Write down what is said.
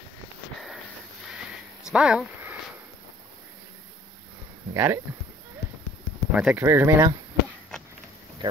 Smile. You got it? Want to take a picture of me now? Yeah.